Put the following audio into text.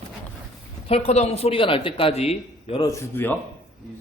털커덩 소리가 날 때까지 열어주고요.